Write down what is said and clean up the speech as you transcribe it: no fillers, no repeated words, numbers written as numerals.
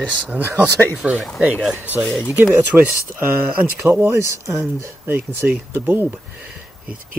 This, and I'll take you through it. There you go. So yeah, you give it a twist anti-clockwise, and there you can see the bulb. It